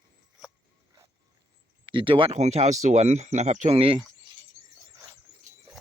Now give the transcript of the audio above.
กิจวัตรของชาวสวนนะครับ ช่วงนี้